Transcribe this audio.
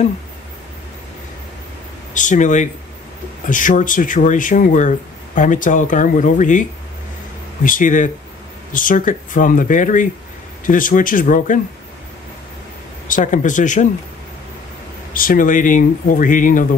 Simulate a short situation where bimetallic arm would overheat. We see that the circuit from the battery to the switch is broken. Second position, simulating overheating of the